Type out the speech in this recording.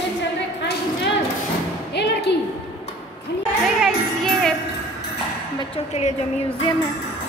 चल रहे खाएगी चल ए लड़की। हे गाइस, ये है बच्चों के लिए जो म्यूजियम है।